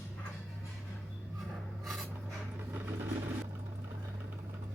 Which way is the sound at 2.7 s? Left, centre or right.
Right.